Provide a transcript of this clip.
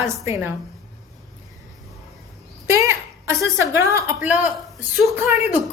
असते ना, ते असं सगळं आपलं सुख आणि दुःख.